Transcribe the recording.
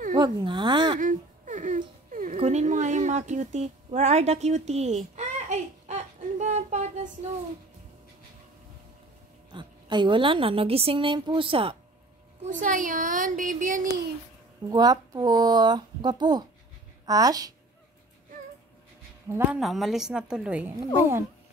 Wag nga. Kunin mo nga yung mga cutie. Where are the cutie? Ah, ay, ano ba, pangit na snow? Ay, wala na. Nagising na yung pusa. Pusa yan. Baby yan eh. Gwapo. Gwapo. Ash? Wala na. Umalis na tuloy. Ano ba yan?